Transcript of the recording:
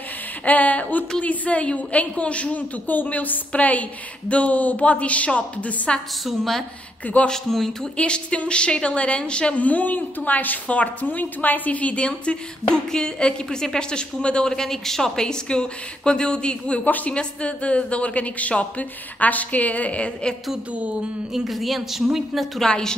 Utilizei-o em conjunto com o meu spray do Body Shop de Satsuma, que gosto muito. Este tem um cheiro a laranja muito mais forte, muito mais evidente do que aqui, por exemplo, esta espuma da Organic Shop. É isso que eu, quando eu digo, eu gosto imenso da Organic Shop, acho que é tudo ingredientes muito naturais.